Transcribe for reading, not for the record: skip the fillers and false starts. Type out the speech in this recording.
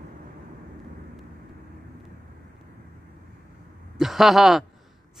Haha.